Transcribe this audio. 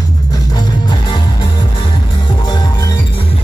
(no speech)